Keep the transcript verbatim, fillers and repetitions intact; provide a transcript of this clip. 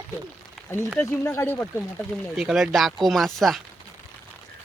आणि इथं चिमणा काढी पटकन, मोठा चिमणा आहे. तिकडे डाको मासा.